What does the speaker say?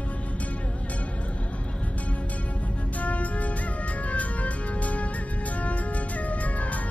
(no speech)